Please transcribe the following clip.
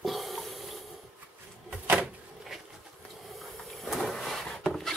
(no speech)